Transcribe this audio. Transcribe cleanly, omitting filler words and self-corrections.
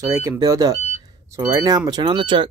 So they can build up. So right now I'm going to turn on the truck.